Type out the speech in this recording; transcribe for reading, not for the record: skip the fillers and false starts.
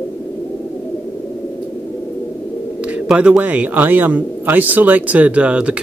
By the way, I selected the